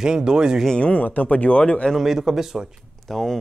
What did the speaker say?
Gen 2 e o Gen 1, a tampa de óleo é no meio do cabeçote. Então,